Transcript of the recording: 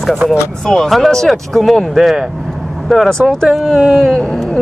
か、その話は聞くもんで、だからその点。